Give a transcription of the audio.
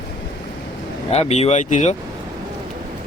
હા, બીવાયતી જો.